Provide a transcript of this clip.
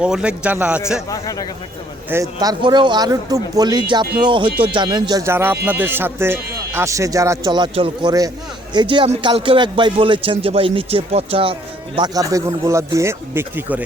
অনেক জানা আছে। তারপরেও আর একটু বলি যে আপনারাও হয়তো জানেন যে যারা আপনাদের সাথে আসে, যারা চলাচল করে, এই যে আমি কালকেও এক ভাই বলেছেন যে ভাই নিচে পচা বাঁকা বেগুনগুলা দিয়ে বিক্রি করে।